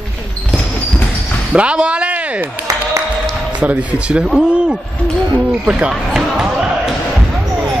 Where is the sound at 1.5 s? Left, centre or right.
Centre.